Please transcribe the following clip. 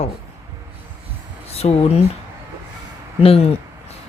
0 1